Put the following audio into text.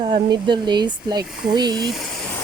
Middle East like Kuwait.